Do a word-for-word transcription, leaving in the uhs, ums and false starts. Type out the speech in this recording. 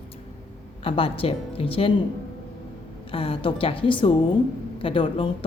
บาดเจ็บอย่างเช่น ตกจากที่สูง กระโดดลง